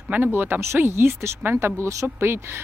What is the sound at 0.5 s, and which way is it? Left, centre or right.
Speech, right.